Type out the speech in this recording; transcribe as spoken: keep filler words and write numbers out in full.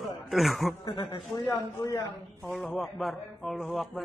Telu. Kuyang, kuyang. Allahu Akbar, Allahu Akbar.